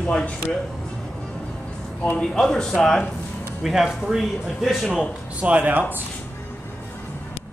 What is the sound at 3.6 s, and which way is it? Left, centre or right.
A man's voice, centre.